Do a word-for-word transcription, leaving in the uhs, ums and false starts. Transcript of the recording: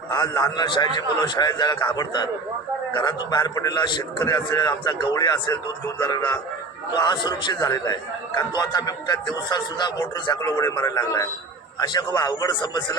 आज लहान लहान शाळेची मुलं शाळेत जायला घाबरतात. घरातून बाहेर पडलेला शेतकरी असेल, आमचा गवळी असेल, दूध घेऊन जाणारा, तो आज सुरक्षित झालेला आहे, कारण तो आता बिबट्या दिवसा सुद्धा मोटरसायकल उडी मारायला लागला आहे. अशा खूप अवघड समस्येला.